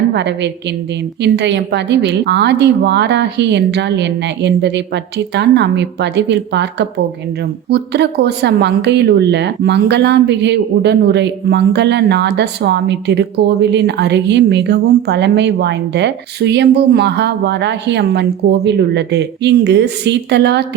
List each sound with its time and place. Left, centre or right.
0.1 s speech: right